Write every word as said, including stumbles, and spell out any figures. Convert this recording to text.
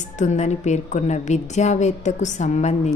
ఇస్తుందని పేర్కొన్న విద్యావేత్తకు సంబంధించి.